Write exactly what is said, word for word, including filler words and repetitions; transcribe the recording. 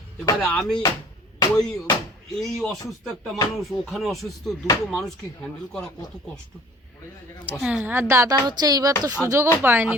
এবারে আমি ওই এই অসুস্থ একটা মানুষ, ওখানে অসুস্থ, দুটো মানুষকে হ্যান্ডেল করা কত কষ্ট। হ্যাঁ, আর দাদা হচ্ছে এইবার তো সুযোগও পায়নি।